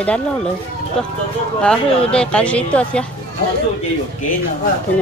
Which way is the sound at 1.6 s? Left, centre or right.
Centre.